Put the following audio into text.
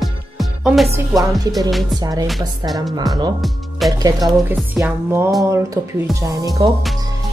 Ho messo i guanti per iniziare a impastare a mano perché trovo che sia molto più igienico.